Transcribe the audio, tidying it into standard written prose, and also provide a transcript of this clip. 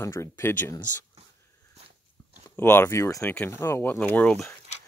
100 pigeons. A lot of you were thinking, oh, what in the world?